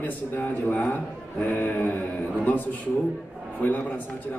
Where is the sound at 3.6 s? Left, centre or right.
Left.